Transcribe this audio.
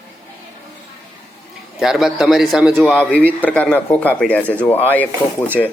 ત્યારબાદ તમારી સામે જો આ વિવિધ પ્રકારના ખોખા પડ્યા છે. જો આ એક ખોખું છે.